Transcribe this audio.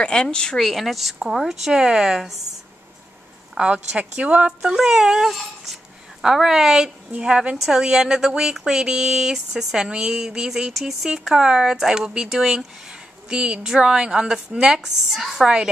Entry, and it's gorgeous. I'll check you off the list. All right, you have until the end of the week, ladies, to send me these ATC cards. I will be doing the drawing on the next Friday.